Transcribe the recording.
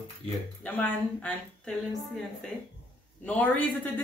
Yeah. Yeah, man, and tell them see and say, no reason to.